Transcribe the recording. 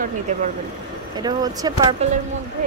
নিতে পারবেন। এটা হচ্ছে পার্পলের মধ্যে।